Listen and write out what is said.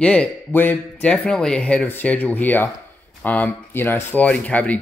Yeah, we're definitely ahead of schedule here. You know, sliding cavity.